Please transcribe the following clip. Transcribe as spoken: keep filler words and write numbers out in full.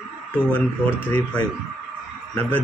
two one four three five नब्बे।